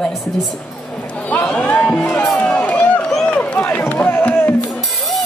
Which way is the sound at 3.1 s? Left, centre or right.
Centre.